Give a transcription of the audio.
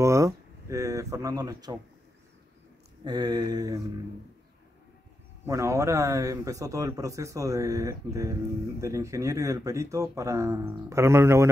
Abogado? Fernando Neschau. Bueno, ahora empezó todo el proceso del ingeniero y del perito para armar una buena.